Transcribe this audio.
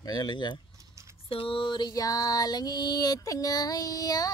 មែនលីយ៉ា សូរិយាល្ងាចថ្ងៃ។